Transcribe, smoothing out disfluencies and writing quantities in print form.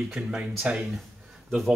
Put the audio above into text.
Can maintain the